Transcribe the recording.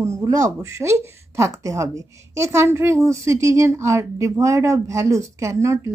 গুণগুলো অবশ্যই থাকতে হবে। A country whose citizen are devoid of values can not.